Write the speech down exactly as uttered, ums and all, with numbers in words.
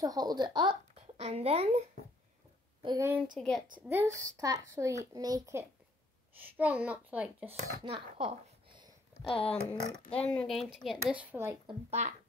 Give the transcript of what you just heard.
To hold it up, and then we're going to get this to actually make it strong, not to like just snap off. Um, then we're going to get this for like the back.